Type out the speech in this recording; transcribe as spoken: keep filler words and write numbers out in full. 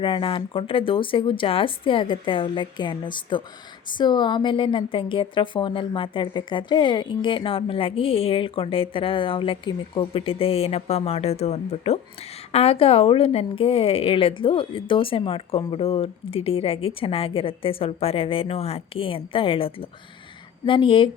ಅಂದ್ಕೊಂಡ್ರೆ ದೋಸೆಗೂ ಜಾಸ್ತಿ ಆಗುತ್ತೆ ಅವಲಕ್ಕಿ ಅನ್ನಿಸ್ತು. ಸೊ ಆಮೇಲೆ ನನ್ನ ತಂಗಿ ಹತ್ರ ಫೋನಲ್ಲಿ ಮಾತಾಡಬೇಕಾದ್ರೆ ಹಿಂಗೆ ನಾರ್ಮಲಾಗಿ ಹೇಳ್ಕೊಂಡೆ, ಈ ಥರ ಅವಲಕ್ಕಿ ಮಿಕ್ಕೋಗ್ಬಿಟ್ಟಿದೆ, ಏನಪ್ಪ ಮಾಡೋದು ಅಂದ್ಬಿಟ್ಟು. ಆಗ ಅವಳು ನನಗೆ ಹೇಳಿದ್ಲು, ದೋಸೆ ಮಾಡ್ಕೊಂಬಿಡು ದಿಢೀರಾಗಿ, ಚೆನ್ನಾಗಿರುತ್ತೆ, ಸ್ವಲ್ಪ ರವೆನೂ ಹಾಕಿ ಅಂತ ಹೇಳಿದ್ಲು. ನಾನು ಹೇಗೆ.